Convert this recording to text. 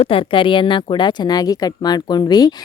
ತರಕಾರಿಯನ್ನು ಕೂಡ ಚೆನ್ನಾಗಿ ಕಟ್ ಮಾಡ್ಕೊಂಡ್ವಿ.